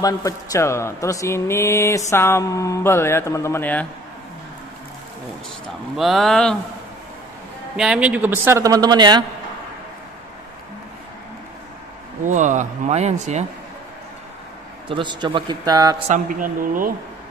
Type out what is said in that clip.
Pecel. Terus ini sambal ya teman-teman ya. Oh, sambal. Ini ayamnya juga besar teman-teman ya. Wah, lumayan sih ya. Terus coba kita kesampingan dulu.